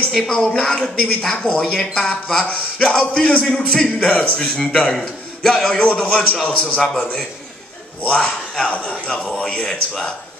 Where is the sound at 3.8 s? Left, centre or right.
Left.